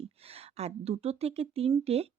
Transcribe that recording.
আর দুটো থেকে তিনটে।